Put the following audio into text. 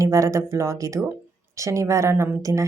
ಶನಿವಾರದ vlog ಇದು. ಶನಿವಾರ ನಮ್ಮ ದಿನ.